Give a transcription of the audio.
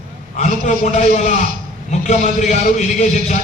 అనుకోకుండా ఇవాళ ముఖ్యమంత్రి గారు ఇరిగేషన్ శాఖ.